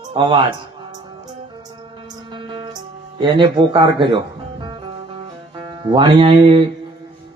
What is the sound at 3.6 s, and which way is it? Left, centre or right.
Speech, right.